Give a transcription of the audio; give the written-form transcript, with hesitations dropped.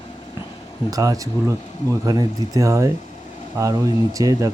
গাছগুলো ওখানে দিতে হয়। আর ওই নিচে।